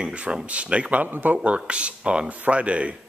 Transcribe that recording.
From Snake Mountain Boatworks on Friday,